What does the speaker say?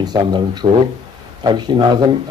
İnsanların çoğu. Halbuki Nazım